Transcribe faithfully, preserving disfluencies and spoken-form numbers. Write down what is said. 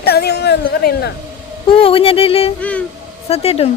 പറയണ്ട. പോവോ കുഞ്ഞന്റെ? സത്യമായിട്ടും.